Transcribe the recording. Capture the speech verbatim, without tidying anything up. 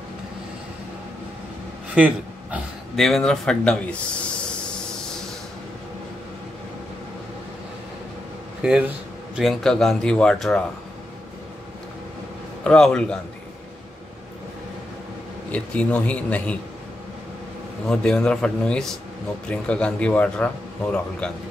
फिर देवेंद्र फडणवीस, फिर प्रियंका गांधी वाड्रा, राहुल गांधी, ये तीनों ही नहीं। No Devendra Fadnavis, no Priyanka Gandhi Vadra, no Rahul Gandhi.